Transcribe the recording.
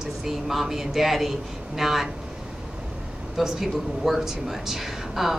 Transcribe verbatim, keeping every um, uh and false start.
To see mommy and daddy, not those people who work too much. Um,